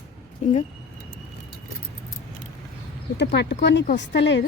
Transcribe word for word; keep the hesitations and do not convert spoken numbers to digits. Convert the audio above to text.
ఇంకా ఇట్లా పట్టుకోనీకి వస్తలేదు.